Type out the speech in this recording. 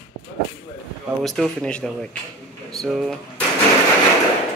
But we'll still finish the work. So.